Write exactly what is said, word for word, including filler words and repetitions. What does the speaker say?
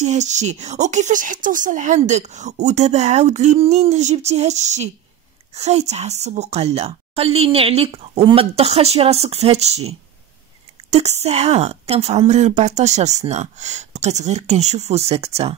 هادشي وكيفاش حتى وصل عندك؟ ودابا عاود لي منين جبتي هادشي؟ خاي تعصب وقال لها خليني عليك وما تدخلش راسك في هادشي. ديك الساعة كان في عمري أربعتاشر سنة، بقيت غير كنشوف وساكته.